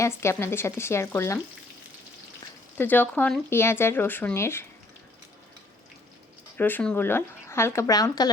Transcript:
আজকে আপনাদের সাথে শেয়ার করলাম। তো যখন পেঁয়াজ আর রসুনগুলো হালকা ব্রাউন কালার।